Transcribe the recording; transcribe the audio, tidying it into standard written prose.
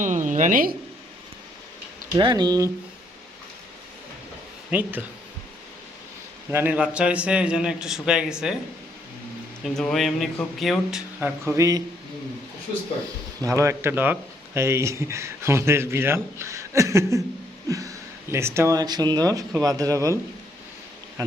রানী, রানী, এই তো রানীর বাচ্চা হয়েছে, এই জন্য একটু শুকায় গেছে, কিন্তু ও এমনি খুব কিউট আর খুবই সুস্থ, ভালো একটা ডগ। এই আমাদের বিড়াল, লেজটাও অনেক সুন্দর, খুব আদরেবল। আর